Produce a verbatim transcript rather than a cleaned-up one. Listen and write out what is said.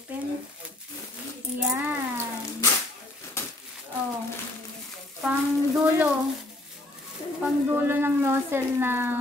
Open. Ayan. Oh. Pangdulo. Pangdulo ng nozzle na.